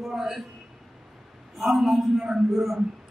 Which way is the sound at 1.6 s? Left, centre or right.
Centre.